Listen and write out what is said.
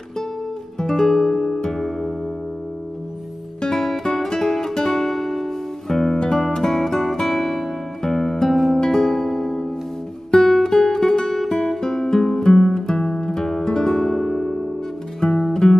(no speech)